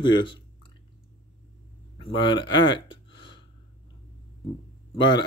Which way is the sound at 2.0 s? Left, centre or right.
Centre.